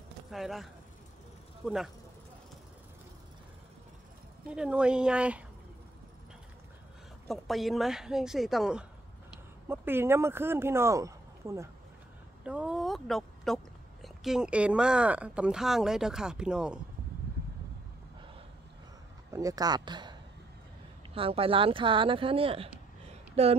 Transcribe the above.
ใช่ละ พุ้นน่ะ มีแต่หน่วยใหญ่ ต้องปีนไหม จั่งซี้ต้องมาปีนยามมื้อคืนพี่น้อง พุ้นน่ะ ดก ดก ดก กิ่งเอ็นมาตามทางเลยเด้อค่ะพี่น้อง บรรยากาศ ทางไปร้านค้านะคะเนี่ย เดิน